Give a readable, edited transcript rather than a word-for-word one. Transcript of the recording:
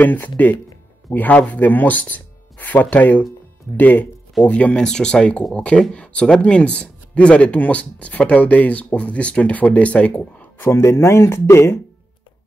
11th day, we have the most fertile day of your menstrual cycle. Okay, so that means these are the two most fertile days of this 24-day cycle. From the 9th day.